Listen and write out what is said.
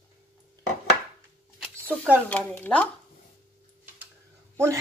سكر الفانيلا.